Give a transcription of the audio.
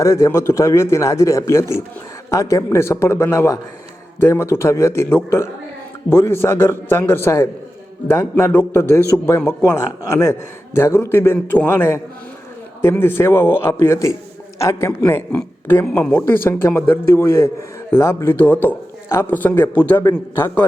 ભારે જહેમત ઉઠાવી હતી અને હાજરી આપી હતી. આ કેમ્પને સફળ બનાવવા જહેમત ઉઠાવી હતી. ડૉક્ટર બોરીસાગર ચાંગર સાહેબ, દાંતના ડૉક્ટર જયસુખભાઈ મકવાણા અને જાગૃતિબેન ચૌહાણે તેમની સેવાઓ આપી હતી. આ કેમ્પમાં મોટી સંખ્યામાં દર્દીઓએ લાભ લીધો હતો. આ પ્રસંગે પૂજાબેન ઠાકર.